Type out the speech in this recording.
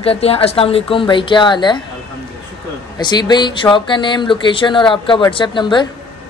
करते हैं। अस्सलाम वालेकुम भाई, क्या हाल है? हसीब भाई, शॉप का नेम, लोकेशन और आपका व्हाट्सएप नंबर?